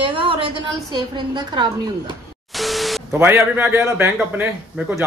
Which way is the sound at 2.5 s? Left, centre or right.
Centre.